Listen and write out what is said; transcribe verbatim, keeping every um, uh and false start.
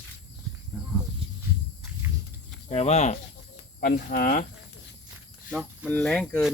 นะครับ แต่ว่า ปัญหา เนาะมันแรงเกิน